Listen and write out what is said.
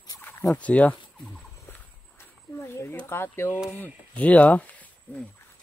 Nó gì à? Gì à?